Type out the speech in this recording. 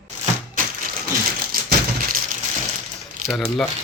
Sir ಎಲ್ಲ.